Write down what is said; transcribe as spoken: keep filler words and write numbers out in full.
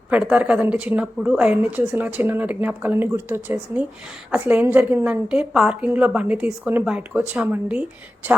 పెడతారు కదండి చిన్నప్పుడు, అవన్నీ చూసి నా చిన్ననాటి జ్ఞాపకాలన్నీ గుర్తొచ్చేసినాయి. అసలు ఏం జరిగిందంటే పార్కింగ్లో బండి తీసుకొని బయటకు వచ్చామండి.